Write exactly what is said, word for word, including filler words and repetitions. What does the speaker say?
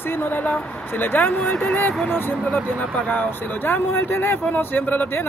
Vecino de lado. Si le llamo el teléfono, siempre lo tiene apagado. Si lo llamo el teléfono, siempre lo tiene.